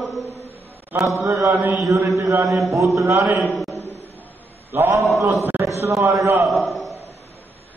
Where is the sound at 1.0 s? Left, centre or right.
Right.